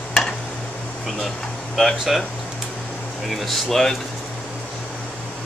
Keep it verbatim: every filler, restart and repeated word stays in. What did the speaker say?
From the back side, I'm gonna slide.